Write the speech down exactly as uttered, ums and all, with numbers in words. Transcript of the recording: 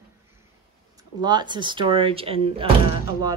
Lots of storage and uh, a lot.